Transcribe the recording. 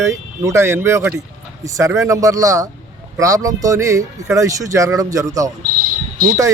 181 ఈ సర్వే నంబర్ల ప్రాబ్లంతో ఇక్కడ ఇష్యూ జరగడం జరుగుతూ ఉంది.